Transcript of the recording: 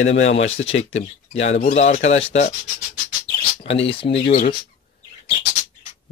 Deneme amaçlı çektim. Yani burada arkadaş da hani ismini görür.